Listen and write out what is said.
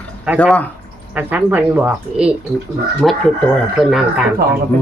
แต่ว่า กระสันเพิ่นบอกอีหมดทุกตัวล่ะเพิ่นนั่งกลาง